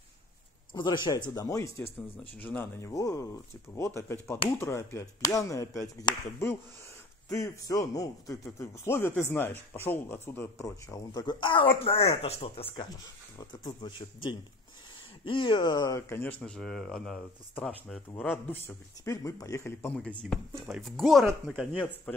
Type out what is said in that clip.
Возвращается домой, естественно, значит, жена на него, типа, вот, опять под утро, опять пьяный, опять где-то был. Ты все, ну, ты условия ты знаешь, пошел отсюда прочь. А он такой, а вот на это что ты скажешь? Вот и тут, значит, деньги. И, конечно же, она страшно этому рада. Ну все, говорит, теперь мы поехали по магазинам. Давай в город, наконец.